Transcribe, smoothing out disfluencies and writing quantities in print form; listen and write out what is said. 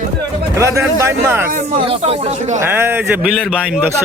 এবার দেখেন বাইম মাছ, এই যে বিলের বাইম দর্শক।